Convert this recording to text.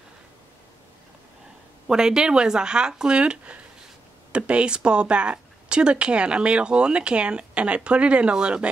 What I did was I hot glued the baseball bat to the can. I made a hole in the can and I put it in a little bit.